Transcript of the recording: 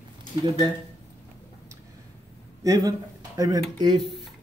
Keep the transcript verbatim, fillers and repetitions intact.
You get that? Even, I mean, if.